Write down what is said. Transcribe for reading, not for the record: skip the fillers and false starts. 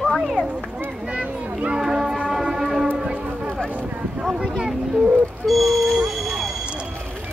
Поезд. Он будет.